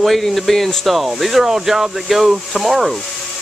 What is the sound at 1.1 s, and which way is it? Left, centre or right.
Speech, centre.